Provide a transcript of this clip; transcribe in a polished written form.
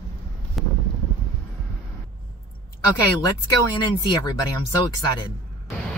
Okay, let's go in and see everybody. I'm so excited.